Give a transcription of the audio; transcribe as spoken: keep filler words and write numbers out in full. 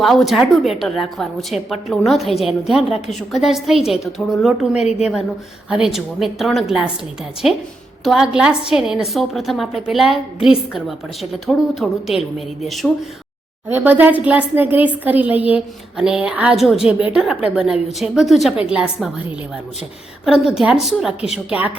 આવું જાડું બેટર રાખવાનું છે, પતલું ન થઈ જાય એનું ધ્યાન રાખીશું. કદાચ થઈ જાય તો થોડો લોટ ઉમેરી દેવાનો. હવે જુઓ, મેં ત્રણ ગ્લાસ લીધા છે. તો આ ગ્લાસ છે ને, એને સૌ પ્રથમ આપણે પહેલાં ગ્રીસ કરવા પડશે, એટલે થોડું થોડું તેલ ઉમેરી દેશું. હવે બધા જ ગ્લાસને ગ્રીસ કરી લઈએ અને આ જો જે બેટર આપણે બનાવ્યું છે, બધું જ આપણે ગ્લાસમાં ભરી લેવાનું છે. પરંતુ ધ્યાન શું રાખીશું કે આખા